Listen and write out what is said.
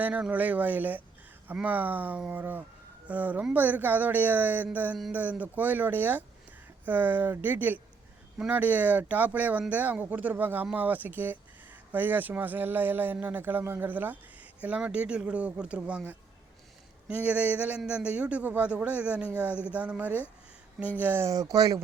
நுழைவாயில் அம்மா ஒரு ரொம்ப இருக்குது. அதோடைய இந்த இந்த இந்த கோயிலுடைய டீட்டெயில் முன்னாடி டாப்லேயே வந்து அவங்க கொடுத்துருப்பாங்க. அமாவாசைக்கு, வைகாசி மாதம் எல்லாம் எல்லாம் என்னென்ன கிழமைங்கிறதெல்லாம் எல்லாமே டீட்டெயில் கொடுத்துருப்பாங்க. நீங்கள் இதில் இந்த இந்த யூடியூப்பை பார்த்து கூட இதை நீங்கள் அதுக்கு தகுந்த மாதிரி நீங்கள் கோயிலுக்கு.